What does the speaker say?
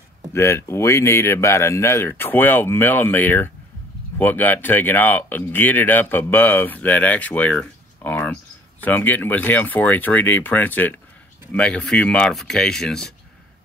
That we need about another 12 millimeter, what got taken off, get it up above that actuator arm. So I'm getting with him for he 3D prints it, make a few modifications.